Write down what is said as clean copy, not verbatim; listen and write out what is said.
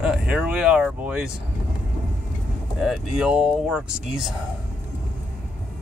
Here we are, boys, at the old Workskis.